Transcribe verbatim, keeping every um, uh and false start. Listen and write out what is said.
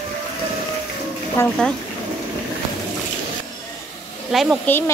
Thăng tới. Lấy một ký.